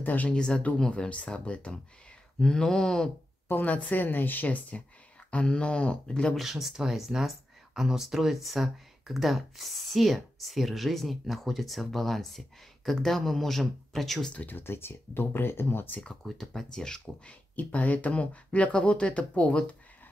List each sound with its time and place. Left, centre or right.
0.0 s speech: left
0.3 s speech: centre
3.4 s speech: left; by 6.3 s centre
6.3 s speech: centre
14.3 s speech: left
14.6 s speech: left
16.3 s speech: centre
17.0 s speech: left